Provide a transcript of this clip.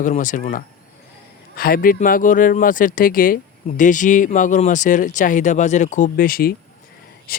মাছের পোনা। হাইব্রিড মাগুরের মাছের থেকে দেশি মাগুর মাছের চাহিদা বাজারে খুব বেশি।